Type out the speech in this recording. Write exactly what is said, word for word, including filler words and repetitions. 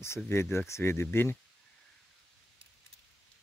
Se vede, dacă se vede bine.